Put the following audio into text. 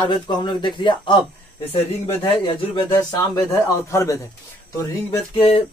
वेद को हम लोग देख लिया। अब जैसे ऋग्वेद है, यजुर्वेद है, सामवेद है और अथर्ववेद है। तो ऋग्वेद के